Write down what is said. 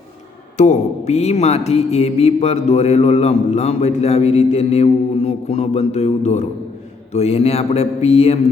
તો પીમાંથી એબી પર દોરેલો લંબ, લંબ એટલે આવી રીતે 90નો ખૂણો બનતો એવું દોરો, તો એને આપણે પીએમ.